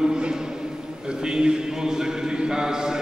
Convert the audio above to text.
A fim de que todos acreditassem.